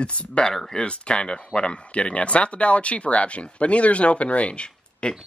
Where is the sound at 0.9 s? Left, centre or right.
Left.